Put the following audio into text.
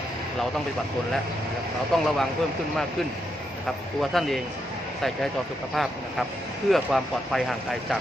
เราต้องปฏิบัติตนแล้วนะครับเราต้องระวังเพิ่มขึ้นมากขึ้นนะครับตัวท่านเองใส่ใจต่อสุขภาพนะครับเพื่อความปลอดภัยห่างไกลจาก